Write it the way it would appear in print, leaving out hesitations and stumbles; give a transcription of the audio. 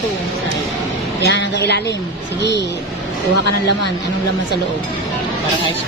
Yan, hanggang ilalim. Sige, kuha ka ng laman. Anong laman sa loob? Parang ice.